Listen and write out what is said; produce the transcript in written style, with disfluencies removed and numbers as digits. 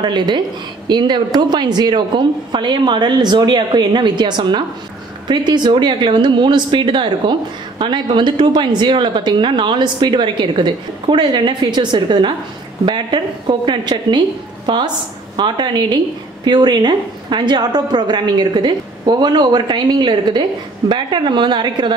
Model இது. இந்த 2.0க்கும் பழைய மாடல் ஜோடியாக்கும் என்ன வித்தியாசம்னா, பிரீத்தி ஜோடியாக்கில் வந்து 3 ஸ்பீடு தான் இருக்கும். ஆனால் இப்போ வந்து 2.0ல் பார்த்தீங்கன்னா 4 ஸ்பீடு வரைக்கும் இருக்குது. கூட இதில் என்ன ஃபீச்சர்ஸ் இருக்குதுன்னா, batter, coconut chutney, pause, auto kneading, பியூரின்னு 5 auto programming இருக்குது. ஒவ்வொன்றும் ஒவ்வொரு டைமிங்கில் இருக்குது. பேட்டர் நம்ம வந்து அரைக்கிறதா.